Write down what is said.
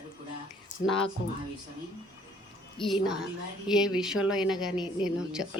నాకు ఈయన ఏ విషయంలో అయినా కానీ నేను చెప్ప.